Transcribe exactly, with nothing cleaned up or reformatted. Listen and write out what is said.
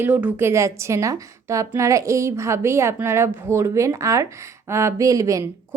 ঢুকে যাচ্ছে না। তো আপনারা এইভাবেই আপনারা ভরবেন আর বেলবেন। খুব।